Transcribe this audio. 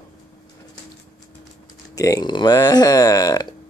เก่งมาก